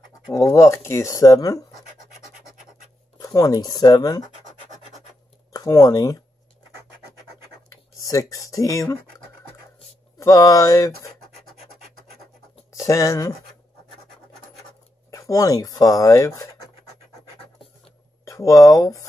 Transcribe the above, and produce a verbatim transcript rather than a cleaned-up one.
Lucky seven, twenty-seven, twenty, sixteen, five, ten, twenty-five, twelve,